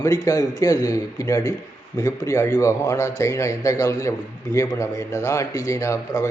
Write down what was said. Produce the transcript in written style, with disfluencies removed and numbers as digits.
அமெரிக்காவுக்கே அது பின்னாடி மிகப்பெரிய அழிவாகும். ஆனால் சைனா எந்த காலத்துலையும் அப்படி பிஹேவ் பண்ணாமல், என்ன தான் ஆன்டி சைனா.